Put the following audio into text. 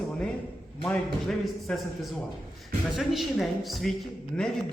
Вони мають можливість це синтезувати. На сьогоднішній день в світі невідомо.